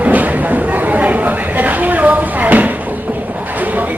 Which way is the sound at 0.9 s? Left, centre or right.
Right.